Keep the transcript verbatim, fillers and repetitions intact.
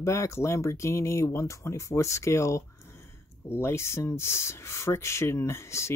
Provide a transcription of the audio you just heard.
Back, Lamborghini one twenty-fourth scale license friction.